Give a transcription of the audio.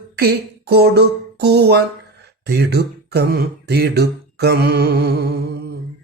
കൊടുക്കുവാൻ തിടുക്കം തിടുക്കം.